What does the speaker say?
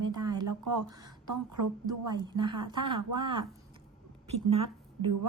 ไม่ได้ แล้วก็ต้องครบด้วยนะคะ ถ้าหากว่า ผิดนัดหรือว่า